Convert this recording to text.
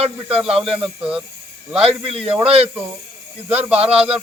Metre लावल्यानंतर light bill एवढा येतो की जर 12,000.